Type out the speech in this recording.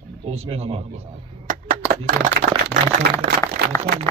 तो उसमें हम आपके साथ हैं। ठीक है, नशा।